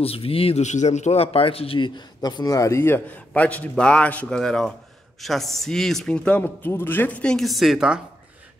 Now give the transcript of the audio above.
Os vidros, fizemos toda a parte da funilaria, parte de baixo, galera, ó. Chassis, pintamos tudo do jeito que tem que ser, tá?